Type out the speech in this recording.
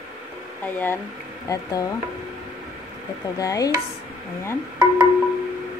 Ayan, ito. Ito guys. Ayan.